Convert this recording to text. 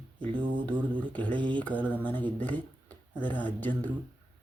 ಎಲ್ಲಿಯೋ ದೂರ ದೂರಕ್ಕೆ ಹಳೇ ಕಾಲದ ಮನೆಗಿದ್ದರೆ ಅದರ ಅಜ್ಜಂದಿರು.